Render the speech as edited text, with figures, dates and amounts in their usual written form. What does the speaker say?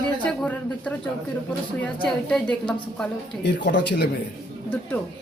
দিয়েছে, ঘরের ভিতরে চৌকির উপরে শুয়ে আছে, ওইটাই দেখলাম সকালে উঠে। এর কটা ছেলে মেয়ে? দুটো।